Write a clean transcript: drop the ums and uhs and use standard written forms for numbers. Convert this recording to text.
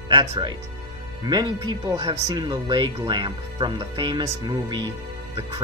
That's right. Many people have seen the leg lamp from the famous movie The